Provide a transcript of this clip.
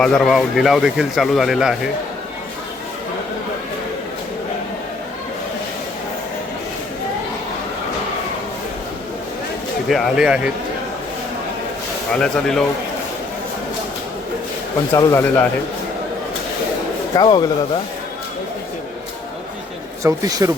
बाजारभाव लिलाव देखील चालू झालेला आहे. इथे आले आहेत, आल्याचा लिलाव पण चालू झालेला आहे. काय भाव गेला दादा? 3400 रुपये.